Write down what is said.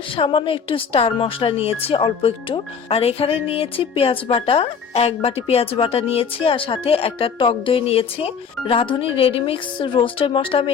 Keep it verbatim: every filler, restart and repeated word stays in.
সামান্য একটু স্টার মশলা নিয়েছি, অল্প একটু। আর এখানে নিয়েছি পেঁয়াজ বাটা, এক বাটি পেঁয়াজ বাটা নিয়েছি, আর সাথে একটা টক দই নিয়েছি। রাঁধুনি রেডিমিক্স রোস্টের মশলা আমি।